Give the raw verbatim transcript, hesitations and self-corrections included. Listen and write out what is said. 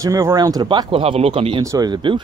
As we move around to the back, we'll have a look on the inside of the boot.